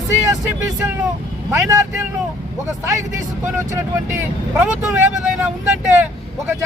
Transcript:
SC, ST, బీసీలను, మైనారిటీలను ఒక స్థాయికి తీసుకొని వచ్చినటువంటి ప్రభుత్వం ఏదైనా ఉందంటే ఒక.